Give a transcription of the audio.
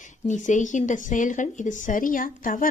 நீ செய்கின்ற செயல்கள் இது சரியா தவறா?